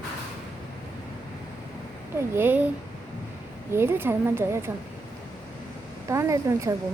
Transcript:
또 얘를 잘 만져요. 전 다른 애들은 잘 못.